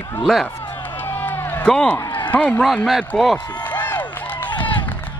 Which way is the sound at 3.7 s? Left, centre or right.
Left.